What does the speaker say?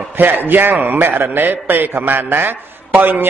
ភយ៉ាងមរណេបេខមាណាបញ្ញ។